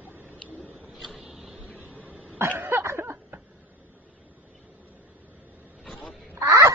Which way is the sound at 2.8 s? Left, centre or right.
Right.